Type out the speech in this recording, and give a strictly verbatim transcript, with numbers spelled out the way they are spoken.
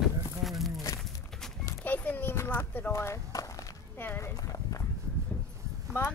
Can't go anywhere. Kason didn't even lock the door. Yeah, that is. Mom.